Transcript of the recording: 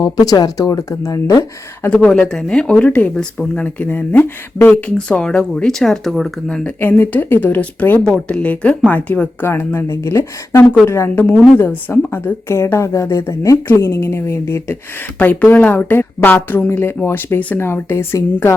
Soap ചേർത്ത് കൊടുക്കുന്നുണ്ട്. അതുപോലെ തന്നെ 1 ടേബിൾ സ്പൂൺ കണക്കിന് തന്നെ ബേക്കിംഗ് സോഡ കൂടി ചേർത്ത് കൊടുക്കുന്നുണ്ട്. എന്നിട്ട് ഇതൊരു സ്പ്രേ ബോട്ടിലേക്ക് മാറ്റി വെക്കുകയാണെന്നുണ്ടെങ്കിൽ നമുക്കൊരു 2-3 ദിവസം അത് കേടാകാതെ തന്നെ ക്ലീനിങ്ങിന് വേണ്ടിയിട്ട് പൈപ്പുകളാവട്ടെ, ബാത്റൂമിലെ വാഷ് ബേസിനാവട്ടെ, സിങ്ക്.